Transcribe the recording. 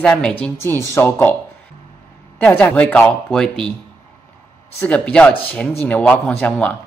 3美金进行收购，代表价格会高不会低，是个比较有前景的挖矿项目啊。